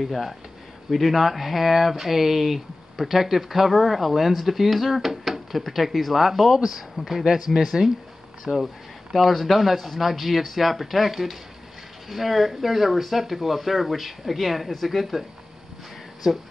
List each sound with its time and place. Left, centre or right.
0.0 s speech: centre
8.5 s speech: left
9.3 s speech: centre